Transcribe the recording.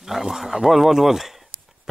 Вон, вон, вон.